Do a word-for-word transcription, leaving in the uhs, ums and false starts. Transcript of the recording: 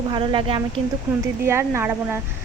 ভালো লাগে। আমি কিন্তু খুন্তি দিয়ে আর নাড়াবো না।